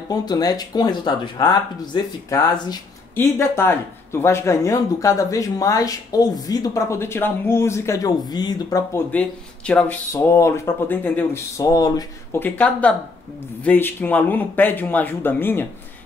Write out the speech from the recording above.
.net com resultados rápidos, eficazes e detalhe, tu vais ganhando cada vez mais ouvido para poder tirar música de ouvido, para poder tirar os solos, para poder entender os solos, porque cada vez que um aluno pede uma ajuda minha,